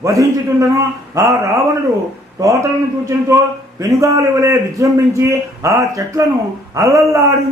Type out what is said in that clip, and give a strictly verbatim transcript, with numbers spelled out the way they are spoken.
వధించుతుండను. ఆ రావణుడు తోటలను చూచినచో పెనుగాలి వలె విజృంభించి ఆ చెట్లను అల్లల్లాడి.